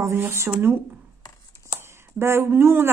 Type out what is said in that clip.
Revenir sur nous. Ben, nous, on